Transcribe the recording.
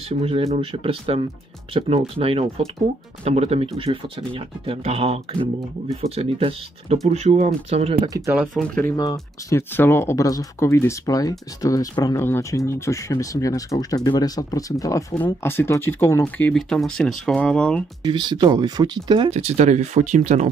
Si můžete jednoduše prstem přepnout na jinou fotku a tam budete mít už vyfocený nějaký ten tahák nebo vyfocený test. Doporučuji vám samozřejmě taky telefon, který má vlastně celoobrazovkový displej, jestli to je správné označení, což je myslím, že dneska už tak 90% telefonu. Asi tlačítko Nokia bych tam asi neschovával. Když vy si to vyfotíte, teď si tady vyfotím ten